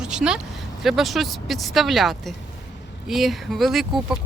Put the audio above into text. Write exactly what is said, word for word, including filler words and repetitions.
Зручна, треба щось підставляти. І велику упаковку.